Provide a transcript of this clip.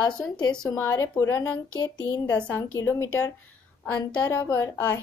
पासून ते सुमारे 2.3 किलोमीटर अंतरावर आहे.